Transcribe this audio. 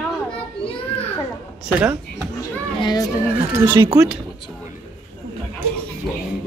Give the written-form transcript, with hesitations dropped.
Celle-là? Attends, j'écoute.